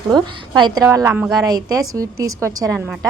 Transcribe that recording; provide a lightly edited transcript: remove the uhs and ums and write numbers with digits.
ఇప్పుడు పవిత్ర వాళ్ళ అమ్మగారు అయితే స్వీట్ తీసుకొచ్చారనమాట.